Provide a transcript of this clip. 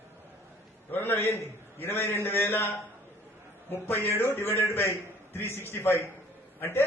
ఎవరన్నా వేయండి. 22,037 divided by 365 అంటే.